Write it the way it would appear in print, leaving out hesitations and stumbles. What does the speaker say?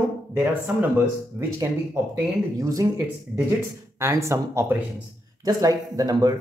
There are some numbers which can be obtained using its digits and some operations, just like the number.